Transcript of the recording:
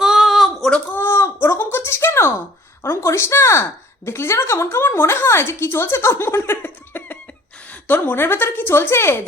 ওরকম ওরকম করছিস কেন? ওরকম করিস না, দেখলি যেন কেমন কেমন মনে হয় যে কি চলছে তোর মনের ভেতরে, তোর মনের ভেতরে কি চলছে।